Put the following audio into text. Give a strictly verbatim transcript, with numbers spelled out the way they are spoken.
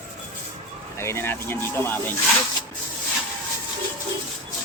Lagay na natin yan dito mga kabenggilos.